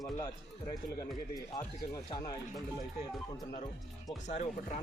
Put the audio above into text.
వల్ల రైతులు కనుక ఆర్థికంగా చాలా ఇబ్బందులు అయితే ఎదుర్కొంటున్నారు. ఒకసారి ఒక.